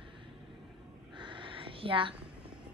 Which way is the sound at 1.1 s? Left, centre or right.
Centre.